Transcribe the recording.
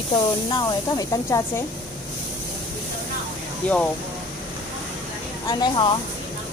都闹的，敢会当食这？对，按呢吼。